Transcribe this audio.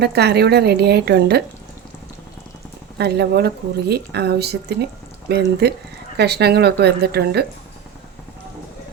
കറി ഇവിടെ റെഡിയായിട്ടുണ്ട്. നല്ലപോലെ കുറുകി ആവശ്യത്തിന് വെന്ത് കഷ്ണങ്ങളൊക്കെ വെന്തിട്ടുണ്ട്.